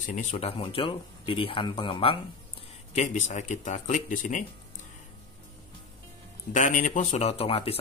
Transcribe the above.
Sini sudah muncul pilihan pengembang. Oke, bisa kita klik di sini. Dan ini pun sudah otomatis.